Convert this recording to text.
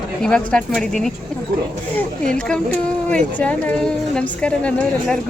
ಇವಾಗ ಸ್ಟಾರ್ಟ್ ಮಾಡಿದ್ದೀನಿ. Welcome to my channel. ನಮಸ್ಕಾರ ನನ್ನವರೆಲ್ಲರಿಗೂ.